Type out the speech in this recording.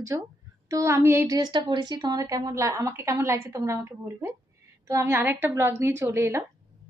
তো আমি এই ড্রেসটা পরেছি, তোমাদের কেমন আমাকে কেমন লাগছে তোমরা আমাকে বলবে। তো আমি আরেকটা ব্লগ নিয়ে চলে এলাম।